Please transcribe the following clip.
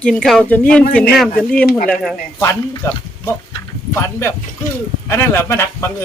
กินข้าวจนอิ่มกินน้ำจนอิ่มพุ่นแหละค่ะ ฝันกับบ่ ฝันแบบคืออันนั้นแหละมันดักบัง